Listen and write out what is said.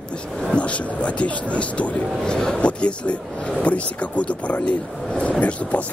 Нашей отечественной истории. Вот если провести какую-то параллель между